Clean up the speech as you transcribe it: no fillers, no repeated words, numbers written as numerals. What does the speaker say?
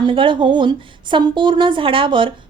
पानगळ होऊन संपूर्ण झाडावर.